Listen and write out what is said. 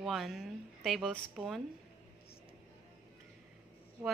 1 tablespoon.